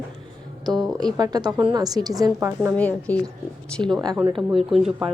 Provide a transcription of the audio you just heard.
তো এই পার্কটা তখন না সিটিজেন পার্ক নামে আর কি ছিল, এখন এটা ময়ূরকুঞ্জ পার্ক।